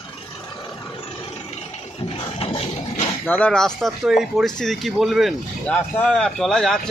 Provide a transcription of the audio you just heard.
দাদা, রাস্তার তো এই পরিস্থিতি, কি বলবেন? রাস্তা চলা যাচ্ছে।